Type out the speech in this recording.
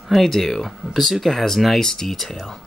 I do. Bazooka has nice detail.